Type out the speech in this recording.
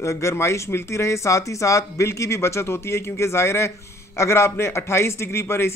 गर्माइश मिलती रहे। साथ ही साथ बिल की भी बचत होती है, क्योंकि ज़ाहिर है अगर आपने 28 डिग्री पर एसी।